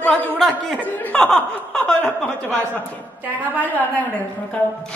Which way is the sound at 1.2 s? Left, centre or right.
Centre.